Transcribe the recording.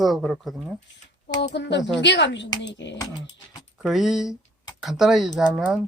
그렇거든요. 근데 그래서 무게감이 좋네, 이게. 거의 간단하게 얘기하면.